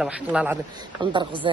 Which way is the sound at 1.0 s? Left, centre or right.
Right.